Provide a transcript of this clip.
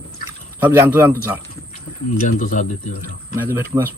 সব জ্যান্ত জ্যান্ত চার। জ্যান্ত চার দিতে হবে। না তো ভেটকি মাছ।